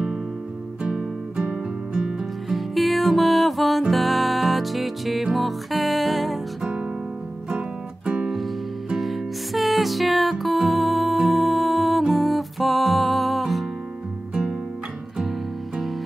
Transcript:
E uma vontade de morrer, seja como for.